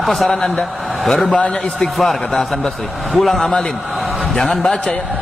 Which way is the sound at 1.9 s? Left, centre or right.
Centre.